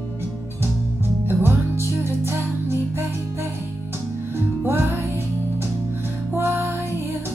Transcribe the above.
I want you to tell me, baby, why you.